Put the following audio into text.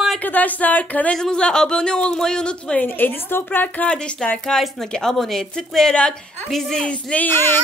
Arkadaşlar, kanalımıza abone olmayı unutmayın. Ediz Toprak Kardeşler karşısındaki aboneye tıklayarak bizi izleyin.